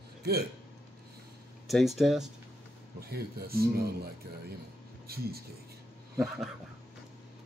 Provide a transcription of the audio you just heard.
Good. Taste test. I hate that smelled like, you know, cheesecake.